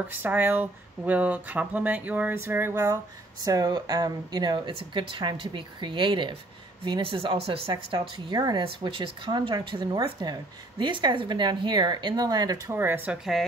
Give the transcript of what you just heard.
Style will complement yours very well. So, you know, it's a good time to be creative. Venus is also sextile to Uranus, which is conjunct to the North Node. These guys have been down here in the land of Taurus, okay?